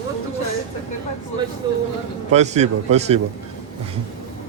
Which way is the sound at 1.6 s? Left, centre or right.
Centre.